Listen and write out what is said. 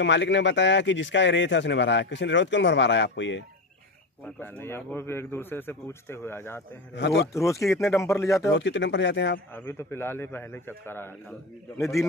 मालिक ने बताया कि जिसका ये रेत है उसने भरा है। किसी ने रोज कौन भरवा रहा है आपको ये? पता नहीं, अब वो एक दूसरे से पूछते हुए आ जाते हैं। हाँ, तो रोज के कितने डंपर ले जाते हो? रोज कितने डंपर ले जाते हैं आप? अभी तो फिलहाल ही पहले चक्कर आया था। नहीं, दिन।